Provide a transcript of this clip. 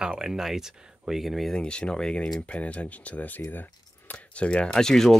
out at night, or you're going to be thinking, you're not really going to be paying attention to this either. So yeah, as usual,